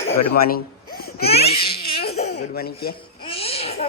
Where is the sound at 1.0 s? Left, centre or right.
Left.